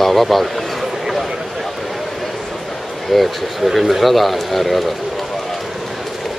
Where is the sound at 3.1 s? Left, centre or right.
Centre.